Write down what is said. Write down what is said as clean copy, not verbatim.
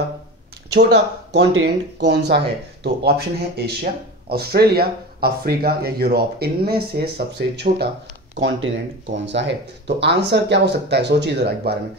छोटा कॉन्टिनेंट कौन सा है? तो ऑप्शन है एशिया, ऑस्ट्रेलिया, अफ्रीका या यूरोप। इनमें से सबसे छोटा कॉन्टिनेंट कौन सा है? तो आंसर क्या हो सकता है, सोचिए जरा एक बार में।